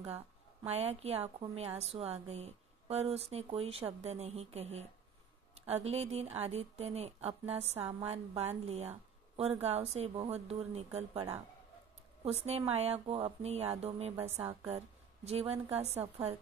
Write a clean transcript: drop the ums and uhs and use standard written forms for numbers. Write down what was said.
माया की आंखों में आंसू आ गए, पर उसने कोई शब्द नहीं कहे। अगले दिन आदित्य ने अपना सामान बांध लिया और गांव से बहुत दूर निकल पड़ा। उसने माया को अपनी यादों में बसाकर जीवन का सफर।